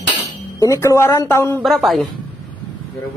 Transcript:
Ini keluaran tahun berapa ini?